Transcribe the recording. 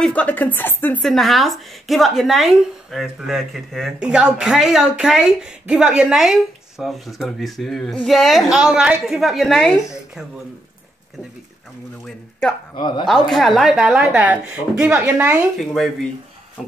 We've got the contestants in the house. Give up your name. Hey, it's Blair Kid here. Okay. Give up your name. Subs, it's gonna be serious. Yeah, all right. Give up your name. Hey, Kevin, I'm gonna win. Oh, I like Okay, I like that. I like that. Give up your name. King Wavy. I'm